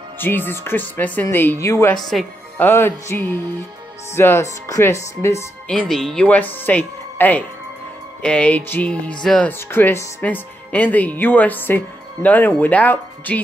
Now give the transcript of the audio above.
Jesus Christmas in the USA. A Jesus Christmas in the USA. A Jesus Christmas in the USA. Nothing without Jesus.